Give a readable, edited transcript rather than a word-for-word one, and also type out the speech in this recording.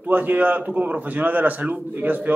Tú como profesional de la salud que has estudiado